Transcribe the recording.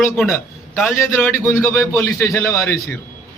చూడకుండా కాలు చేతులు పట్టి గుంజుకపోయి పోలీస్ స్టేషన్లో వారేసారు.